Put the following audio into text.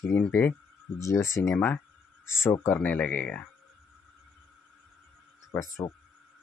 Screen पे जियो cinema show करने लगेगा। बस शो।